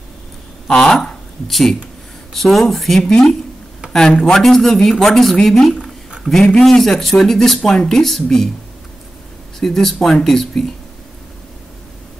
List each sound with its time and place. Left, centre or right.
0.7 s a woman's voice: centre
9.6 s a woman's voice: centre